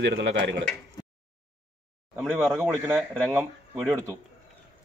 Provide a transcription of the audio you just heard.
തരുന്നുള്ള കാര്യങ്ങൾ. നമ്മൾ ഈ വിറക് പൊളിക്കുന്ന രംഗം വീഡിയോ എടുത്തു.